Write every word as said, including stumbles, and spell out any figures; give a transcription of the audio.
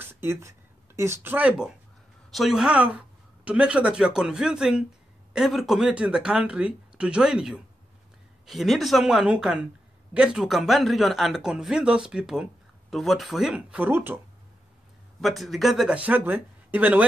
It is tribal. So you have to make sure that you are convincing every community in the country to join you. He needs someone who can get to Ukambani region and convince those people to vote for him, for Ruto. But Rigathi Gachagua, even when